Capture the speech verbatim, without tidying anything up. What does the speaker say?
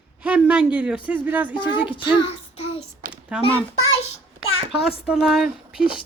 Hemen geliyor. Siz biraz içecek için. Pasta. Tamam. Pasta. Pastalar pişti.